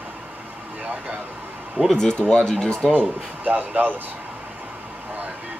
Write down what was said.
Yeah, I got it. What is this the watch you just stole? $1,000. All right, here.